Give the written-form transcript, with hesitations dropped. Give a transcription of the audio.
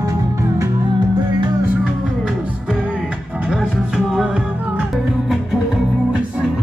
Tem anjos voando no meio do povo.